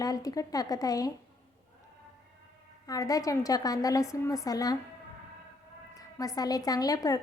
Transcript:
लाल तिखट टाकत आहे. अर्धा चमचा कांदा लसूण मसाला. मसाले चांगल्या.